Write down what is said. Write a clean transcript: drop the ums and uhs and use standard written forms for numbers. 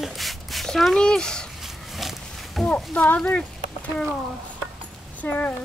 Sunny's, well, the other turtle, Sarah.